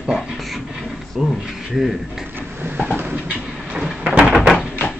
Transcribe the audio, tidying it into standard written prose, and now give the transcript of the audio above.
Fox. Oh shit.